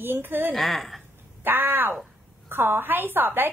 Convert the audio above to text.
ยิ่งขึ้น 9 ขอให้สอบได้